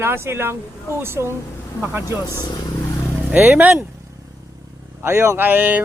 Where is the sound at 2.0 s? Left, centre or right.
Left.